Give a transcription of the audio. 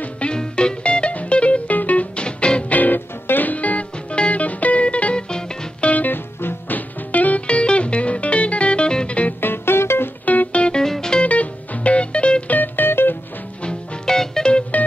(no speech)